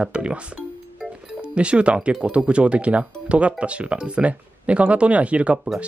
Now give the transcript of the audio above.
なっております。で、シュータンは結構特徴的な尖ったシュータンですね。で、かかとにはヒールカップがし